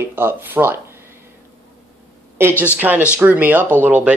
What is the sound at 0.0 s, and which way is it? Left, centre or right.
Speech, right.